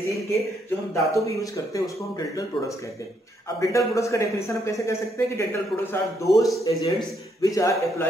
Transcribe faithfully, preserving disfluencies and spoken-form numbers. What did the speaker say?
के जो हम दांतों पे यूज करते हैं उसको हम डेंटल प्रोडक्ट्स कहते हैं। अब डेंटल प्रोडक्ट्स का डेफिनेशन हम कैसे कह सकते हैं कि dental products are those agents which are applied।